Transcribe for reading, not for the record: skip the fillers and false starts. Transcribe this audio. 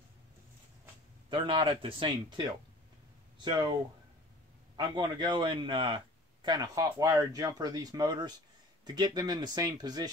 They're not at the same tilt. So I'm going to go and kind of hot wire jumper these motors to get them in the same position.